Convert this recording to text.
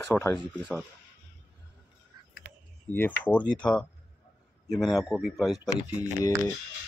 128 GB के साथ। ये 4G था जो मैंने आपको अभी प्राइस बताई थी। ये।